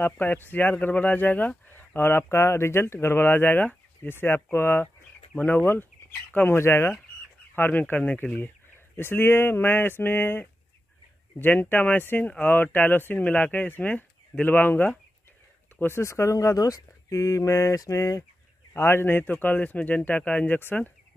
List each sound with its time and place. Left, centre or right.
0.0 s speech: left
7.5 s a man's voice: left
16.0 s speech: left
18.7 s a man's voice: left